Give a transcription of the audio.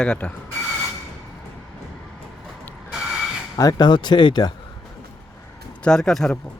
জায়গাটা। আরেকটা হচ্ছে এইটা 4 কাঠার।